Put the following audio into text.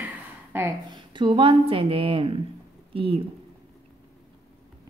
네, 두 번째는 이유.